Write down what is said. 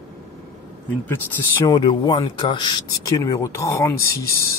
Une petite session de One Cash, ticket numéro 36.